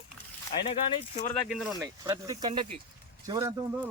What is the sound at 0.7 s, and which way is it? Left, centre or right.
Speech, left.